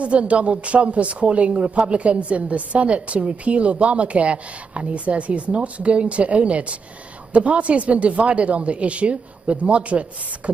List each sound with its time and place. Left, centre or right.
0.0 s speech: right